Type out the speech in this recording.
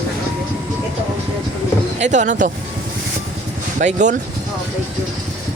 Ito, order ko niya. Ito, ano to? Baygon? Oo, bacon.